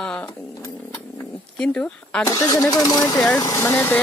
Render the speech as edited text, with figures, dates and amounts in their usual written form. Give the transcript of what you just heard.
কিন্তু আগতে যেনেকৈ মই তৈয়াৰ।